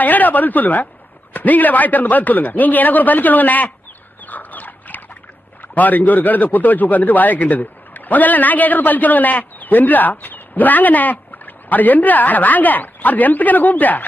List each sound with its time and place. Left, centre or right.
0.0 s speech: left
4.3 s dog: left
5.7 s speech: left